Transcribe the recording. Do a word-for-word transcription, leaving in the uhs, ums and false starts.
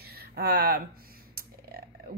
Um,